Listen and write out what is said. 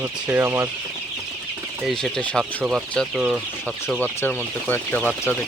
হচ্ছে আমার এই সেটে 700 বাচ্চা। তো 700 বাচ্চার মধ্যে কয়েকটা বাচ্চা।